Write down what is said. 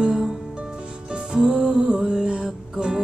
Before I go.